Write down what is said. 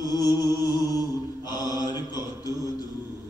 আর কত দূর।